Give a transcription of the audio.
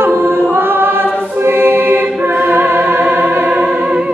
Us, we pray.